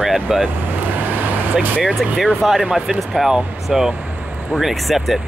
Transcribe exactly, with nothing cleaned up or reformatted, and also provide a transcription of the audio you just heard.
Red, but it's like it's like verified in MyFitnessPal, so we're gonna accept it.